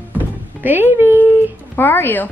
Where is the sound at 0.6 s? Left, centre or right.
Right.